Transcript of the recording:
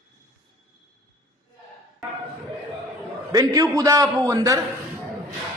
બેન, કેવું કુદાવ આપવું અંદર?